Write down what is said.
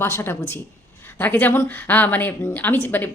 ভালোবাসাটা বুঝি। তাকে যেমন মানে আমি মানে।